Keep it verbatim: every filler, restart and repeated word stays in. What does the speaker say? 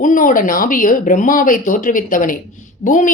உன்னோட நாபியில் பிரம்மாவை தோற்றுவித்தவனே, பூமி.